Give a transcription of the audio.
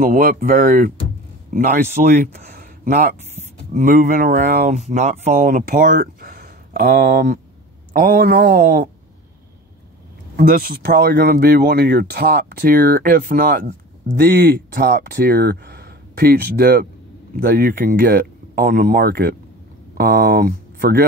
The lip very nicely, not moving around, not falling apart. All in all, this is probably going to be one of your top tier, if not the top tier, peach dip that you can get on the market. Forget